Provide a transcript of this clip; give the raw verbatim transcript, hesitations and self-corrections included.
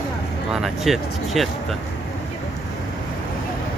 Mana ketdi, ketdi.